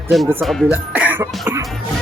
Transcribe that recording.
Diyan doon sa kabila.